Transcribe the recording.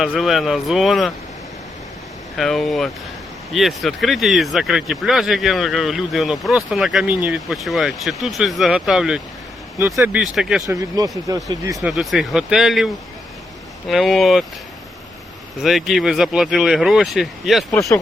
Зелена зона. От. Є відкриті, є закриті пляжі, як я вам кажу, люди воно просто на каміні відпочивають, чи тут щось заготавлюють. Ну, це більш таке, що відноситься ось дійсно до цих готелів. От, за які ви заплатили гроші. Я ж про що.